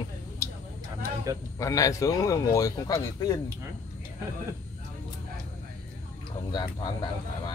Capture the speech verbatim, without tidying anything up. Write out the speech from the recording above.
Ăn này chất. Ăn này sướng ngồi không khác gì tiên. Không gian thoáng đãng thoải mái.